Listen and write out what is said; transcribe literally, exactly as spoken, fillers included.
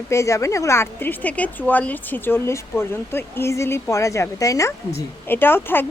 পেয়ে যাবেন। এগুলো আটত্রিশ থেকে চুয়াল্লিশ ছিচল্লিশ পর্যন্ত ইজিলি পরা যাবে, তাই না? জি। এটাও থাকবে।